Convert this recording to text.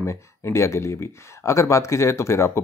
में इंडिया के लिए भी। अगर बात की जाए तो फिर आपको।